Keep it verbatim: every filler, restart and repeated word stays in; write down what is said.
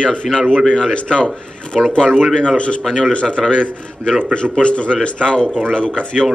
Al final vuelven al Estado, con lo cual vuelven a los españoles a través de los presupuestos del Estado, con la educación.